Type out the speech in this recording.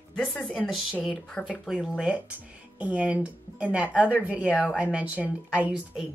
This is in the shade Perfectly Lit, and in that other video I mentioned I used a